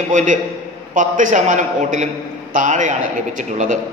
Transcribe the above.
0.10% വോട്ടിലും താഴെയാണ് ലഭിച്ചിട്ടുള്ളത്.